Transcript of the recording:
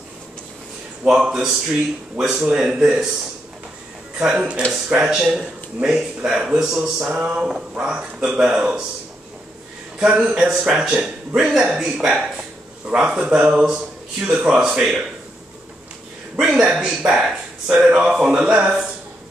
Walk the street whistling this. Cutting and scratching, make that whistle sound, rock the bells. Cutting and scratching, bring that beat back. Rock the bells, cue the crossfader. Bring that beat back, set it off on the left.